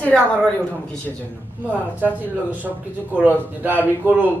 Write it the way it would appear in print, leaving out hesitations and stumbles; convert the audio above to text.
আমার বাড়ি উঠাম কিসের জন্য? মা, চাচির লগে সবকিছু করস যেটা আমি করুম।